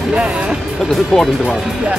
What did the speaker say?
Yeah. That's an important one. Yeah.